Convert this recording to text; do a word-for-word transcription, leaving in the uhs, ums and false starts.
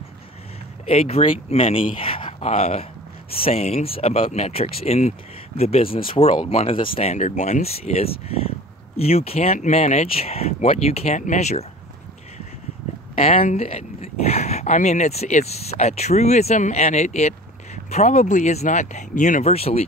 a great many uh, sayings about metrics in the business world. One of the standard ones is, you can't manage what you can't measure. And I mean, it's, it's a truism, and it, it probably is not universally